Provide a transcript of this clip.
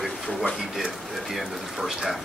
For what he did at the end of the first half.